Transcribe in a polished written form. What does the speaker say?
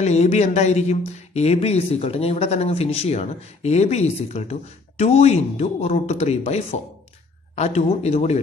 AB എന്തായിരിക്കും? AB is equal to, ഞാൻ ഇവിടെ തന്നെ അങ്ങ് ഫിനിഷ് ചെയ്യുകയാണ്. AB is equal to 2 into root 3 by 4. ആ ടൂവും ഇതും കൂടി.